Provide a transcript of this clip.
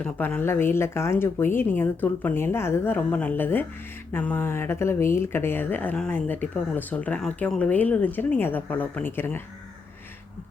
நல்லா வெயிலில் காஞ்சு போய் நீங்கள் வந்து தூள் பண்ணியிருந்தால் அதுதான் ரொம்ப நல்லது. நம்ம இடத்துல வெயில் கிடையாது, அதனால் நான் இந்த டிப்பை உங்களுக்கு சொல்கிறேன். ஓகே, உங்களுக்கு வெயில் இருந்துச்சுன்னா நீங்கள் அதை ஃபாலோ பண்ணிக்கிறங்க.